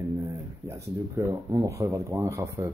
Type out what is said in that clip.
En ja, het is natuurlijk nog wat ik al aangaf.